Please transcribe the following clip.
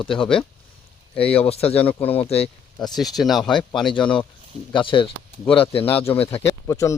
হতে হবে। এই অবস্থা যেন কোনো মতে সৃষ্টি না হয়, পানি যেন গাছের গোড়াতে না জমে থাকে। প্রচণ্ড।